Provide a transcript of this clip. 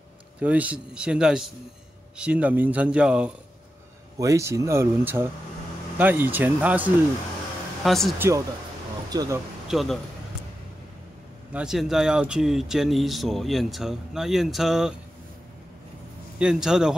就是现在新的名称叫微型二轮车。那以前它是旧的哦，旧的。那现在要去监理所验车，那验车的话。